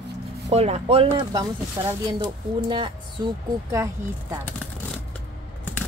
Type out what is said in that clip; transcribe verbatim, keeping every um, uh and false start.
Hola, hola, vamos a estar abriendo una sucu cajita.